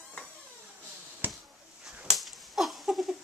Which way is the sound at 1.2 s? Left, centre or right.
Right.